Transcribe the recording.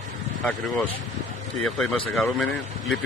Ακριβώς. Και γι' αυτό είμαστε χαρούμενοι.